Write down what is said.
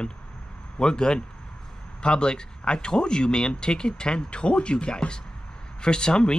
We're good. Publix, I told you, man. Ticket 10 told you guys. For some reason.